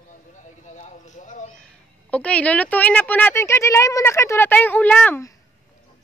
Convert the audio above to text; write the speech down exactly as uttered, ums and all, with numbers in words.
Okay, lulutuin na po natin. Kurt, ilahin mo na, Kurt. Wala tayong ulam.